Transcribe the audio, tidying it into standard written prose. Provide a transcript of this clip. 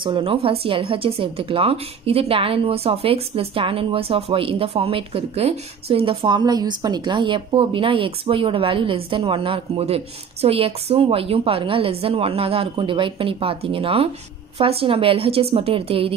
சொல்லணும். First LHS எடுத்துக்கலாம். இது tan inverse of x plus tan inverse of y இந்த ஃபார்மேட்க்கு இருக்குது. ஸோ இந்த ஃபார்முலா யூஸ் பண்ணிக்கலாம். எப்போ அப்படின்னா எக்ஸ் ஒய்யோட value less than ஒன்னாக இருக்கும்போது. ஸோ எக்ஸும் ஒய்யும் பாருங்கள், லெஸ் தென் ஒன்னாக தான் இருக்கும் டிவைட் பண்ணி பார்த்தீங்கன்னா. ஃபர்ஸ்ட் நம்ம எல்ஹெச்எஸ் மட்டும் எடுத்து எழுதி.